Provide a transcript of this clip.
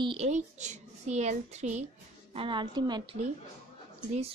CHCl3, and ultimately this